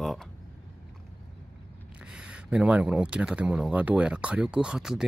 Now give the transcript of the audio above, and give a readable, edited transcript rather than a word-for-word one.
目の前のこの大きな建物がどうやら火力発電